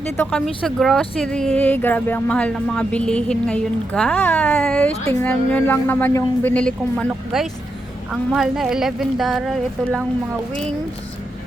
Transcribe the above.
Dito kami sa grocery. Grabe ang mahal ng mga bilihin ngayon, guys. Tingnan nyo lang naman yung binili kong manok, guys. Ang mahal na $11. Ito lang mga wings.